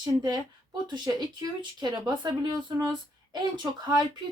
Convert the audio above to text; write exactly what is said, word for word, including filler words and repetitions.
İçinde bu tuşa iki üç kere basabiliyorsunuz. En çok H P.